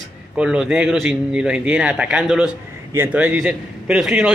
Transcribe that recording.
con los negros y los indígenas atacándolos. Y entonces dicen, pero es que yo no